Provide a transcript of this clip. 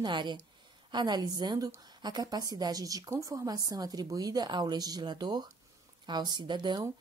Analisando a capacidade de conformação atribuída ao legislador, ao cidadão.